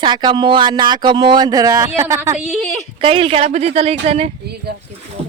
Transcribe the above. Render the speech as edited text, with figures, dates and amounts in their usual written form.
ಸಾಕಮ್ಮೋ ಅನ್ನ ಹಾಕಮ್ಮೋ ಅಂದರ. ಕೈಯಲ್ಲಿ ಕೆಳಗೆ ಬಿದ್ದಿತ್ತಲ್ಲ ಈಗ ತಾನೆ. ಈಗ.